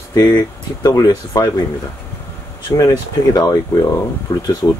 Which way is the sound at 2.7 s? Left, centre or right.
Left.